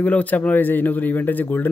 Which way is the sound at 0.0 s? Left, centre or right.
Left.